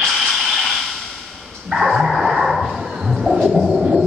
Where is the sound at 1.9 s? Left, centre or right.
Centre.